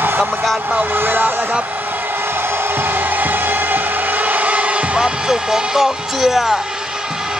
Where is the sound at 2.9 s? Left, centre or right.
Right; by 6.6 s centre.